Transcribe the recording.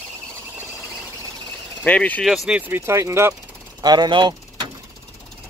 Maybe she just needs to be tightened up. I don't know.